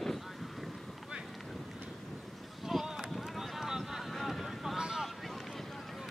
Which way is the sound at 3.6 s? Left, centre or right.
Centre.